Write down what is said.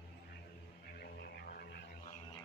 (no speech)